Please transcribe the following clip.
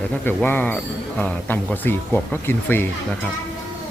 แต่ถ้าเกิดว่า ต่ำกว่า 4 ขวบก็กินฟรีนะครับ